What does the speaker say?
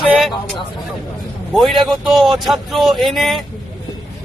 বহিরাগত অছাত্র এনে।